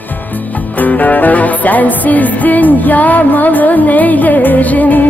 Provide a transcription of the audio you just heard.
Sensiz dünya malı neylerim?